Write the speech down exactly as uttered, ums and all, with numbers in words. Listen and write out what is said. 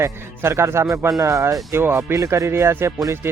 સરકાર સામે પણ તેઓ અપીલ કરી રહ્યા છે. પોલીસ.